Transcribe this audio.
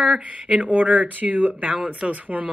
In order to balance those hormones.